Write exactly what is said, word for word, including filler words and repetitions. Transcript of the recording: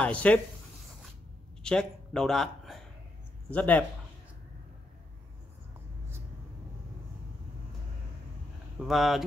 Xếp check đầu đạn rất đẹp. Và.